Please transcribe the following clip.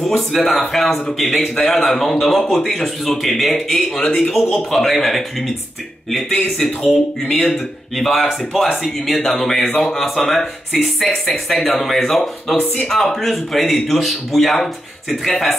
Vous, si vous êtes en France, vous êtes au Québec, si vous êtes ailleurs dans le monde, de mon côté, je suis au Québec et on a des gros gros problèmes avec l'humidité. L'été, c'est trop humide. L'hiver, c'est pas assez humide dans nos maisons. En ce moment, c'est sec, sec, sec dans nos maisons. Donc, si en plus vous prenez des douches bouillantes, c'est très facile.